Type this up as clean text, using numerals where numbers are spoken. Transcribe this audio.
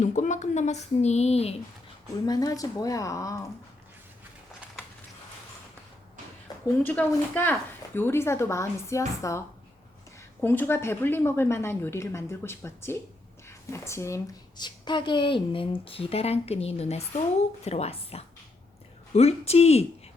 눈꽃만큼 남았으니 울만하지 뭐야. 공주가 오니까 요리사도 마음이 쓰였어. 공주가 배불리 먹을 만한 요리를 만들고 싶었지? 마침 식탁에 있는 기다란 끈이 눈에 쏙 들어왔어. 옳지!